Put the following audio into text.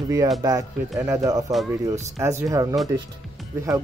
We are back with another of our videos. As you have noticed, we have